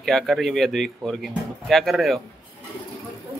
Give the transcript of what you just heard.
क्या कर रही है भैया अद्विक फोर की? क्या कर रहे हो?